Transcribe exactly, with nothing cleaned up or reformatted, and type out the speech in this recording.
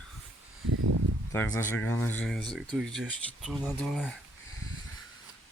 Tak zażegane, że jest tu idzie jeszcze tu na dole.